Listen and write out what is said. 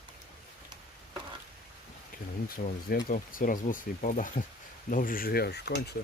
Kierownicę mam zdjętą, coraz mocniej pada. Dobrze, że ja już kończę.